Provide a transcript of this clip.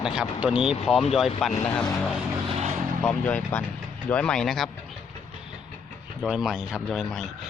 นะครับ ตัวนี้พร้อมยอยปั่นนะครับ พร้อมยอยปั่นย้อยใหม่นะครับ ย้อยใหม่ครับย้อยใหม่